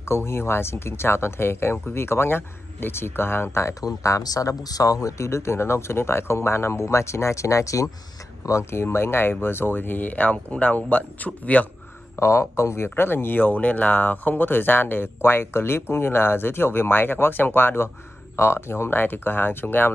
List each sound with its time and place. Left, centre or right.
0.0 s speech: left
3.8 s speech: left
8.5 s speech: left
12.2 s speech: left